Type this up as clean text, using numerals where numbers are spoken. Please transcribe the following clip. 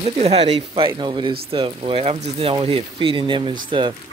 Look at how they fighting over this stuff, boy. I'm just over here feeding them and stuff.